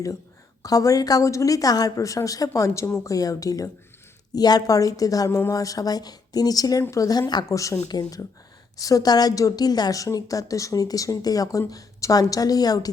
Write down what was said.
খবরের কাগজগুলি তাহার প্রশংসায় পঞ্চমুখ হইয়া উঠিল। ইহার পর হইতে ধর্ম মহাসভায় তিনি ছিলেন প্রধান আকর্ষণ কেন্দ্র। শ্রোতারা জটিল দার্শনিক তত্ত্ব শুনিতে শুনিতে যখন চঞ্চল হইয়া উঠিতেন।